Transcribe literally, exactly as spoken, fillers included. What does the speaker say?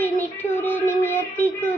निठुर नियति।